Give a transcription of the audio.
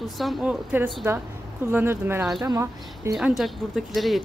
Bulsam o terası da kullanırdım herhalde ama ancak buradakilere yetiyor.